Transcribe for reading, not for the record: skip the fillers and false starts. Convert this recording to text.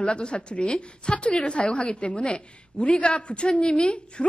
전라도 사투리를 사용하기 때문에 우리가 부처님이 주로